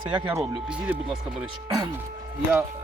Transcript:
Як я роблю? Підійди, будь ласка, Борис. Я